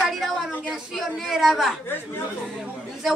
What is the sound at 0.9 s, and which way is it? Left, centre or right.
Speech, centre.